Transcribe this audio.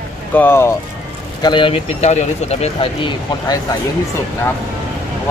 ก็ กัลยาณมิตรเป็นเจ้าเดียวที่สุดในประเทศไทยที่คนไทยใส่เยอะที่สุดนะครับ